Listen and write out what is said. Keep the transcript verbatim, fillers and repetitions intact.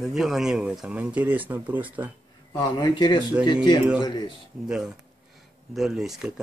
Но дело не в этом. Интересно просто А, ну интересно до тебе тем нее, залезть. да, долезть, как.